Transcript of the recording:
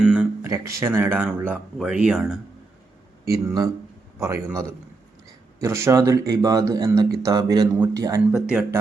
നിന്ന് രക്ഷ നേടാനുള്ള വഴിയാണ് ഇന്ന് പറയുന്നത്. ഇർഷാദുൽ ഇബാദ് എന്ന കിതാബിലെ 158-ാം.